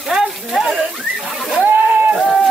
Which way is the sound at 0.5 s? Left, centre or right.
Centre.